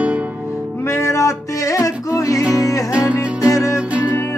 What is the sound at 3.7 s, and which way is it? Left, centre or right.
Music, right.